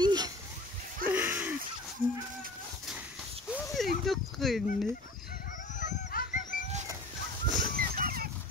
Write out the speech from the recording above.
Ay, naku.